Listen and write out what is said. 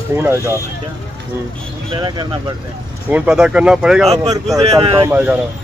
خون آئے گا۔ اچھا۔ خون پیدا کرنا پڑتا ہے۔ خون پیدا کرنا پڑے گا، آپ پر گزرے کل کام آئے گا نا۔